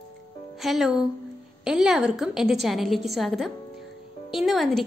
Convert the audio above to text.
Hello, എല്ലാവർക്കും എന്റെ ചാനലിലേക്ക് സ്വാഗതം. ഇന്ന് വന്നിരിക്കുന്നത്